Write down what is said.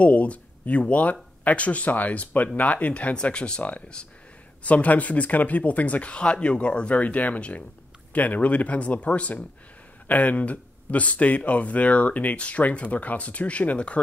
You want exercise, but not intense exercise. Sometimes for these kind of people, things like hot yoga are very damaging. Again, it really depends on the person and the state of their innate strength of their constitution and the current